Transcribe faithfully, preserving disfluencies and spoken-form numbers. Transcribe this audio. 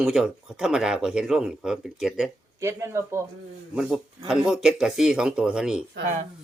หมู่เจ้าธรรมดาก็เห็นร่องนี่เขาเป็นเจ็ดเด้ เจ็ดแม่นบ่ปู มันบ่คันบ่เจ็ดกับสี่สองตัวเท่านี้ ค่ะ